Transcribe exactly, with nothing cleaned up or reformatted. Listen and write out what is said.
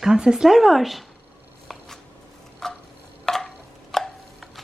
Çıkan sesler var.